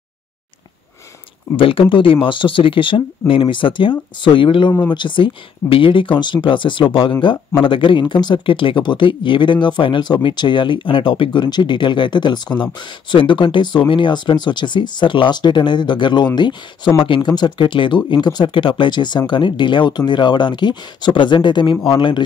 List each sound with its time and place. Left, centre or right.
1.6 s speech: left
13.1 s speech: left
17.0 s speech: left